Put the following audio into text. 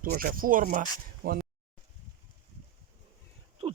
Тоже форма. Вона. Тут.